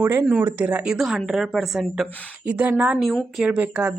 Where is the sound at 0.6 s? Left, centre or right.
Centre.